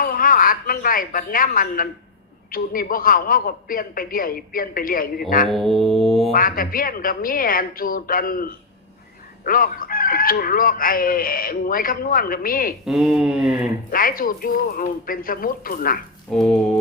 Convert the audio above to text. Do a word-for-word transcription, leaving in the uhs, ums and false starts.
เฮาอัดมันไว้บัดยามมันนั่นสูตรนี้บ่เข้าเฮาก็เปลี่ยนไปเรื่อยเปลี่ยนไปเรื่อยจังซี่ โอ้ นะปลาตะเพียนก็มีอันสูตรอันลอกสูตรลอกไอ้หวยคำนวณก็มี อืม หลายสูตรอยู่เป็นสมุดพุ่นน่ะ โอ้